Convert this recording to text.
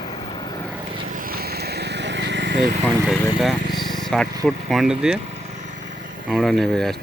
এই ফ্রন্টে এটা 60 ফুট ফ্রন্ট দিয়ে আমরা নেমে যাচ্ছি।